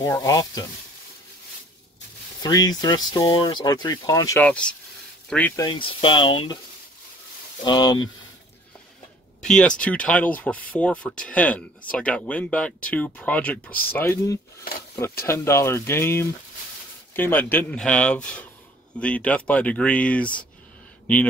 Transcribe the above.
More often. 3 thrift stores or 3 pawn shops, 3 things found. PS2 titles were 4 for 10. So I got Winback 2 Project Poseidon, got a $10 game. Game I didn't have, the Death by Degrees, Ni.